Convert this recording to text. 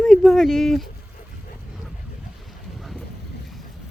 May barley.